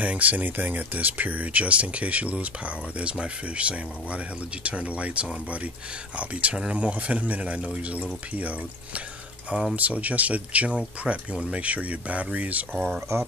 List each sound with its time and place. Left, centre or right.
0.0 s speech: right
13.1 s speech: right